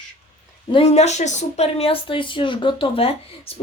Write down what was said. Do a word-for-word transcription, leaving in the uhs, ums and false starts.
No i nasze super miasto jest już gotowe.